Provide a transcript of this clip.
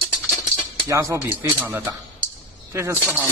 压缩比非常的大，这是4毫。